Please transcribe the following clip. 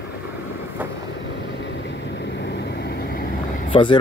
Fazer